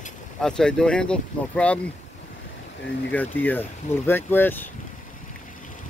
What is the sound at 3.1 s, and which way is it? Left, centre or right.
Speech, centre.